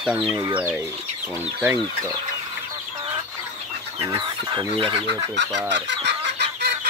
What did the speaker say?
Están ellos ahí, contentos con esa comida que yo les preparo.